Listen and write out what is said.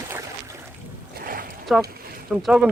좀 작은.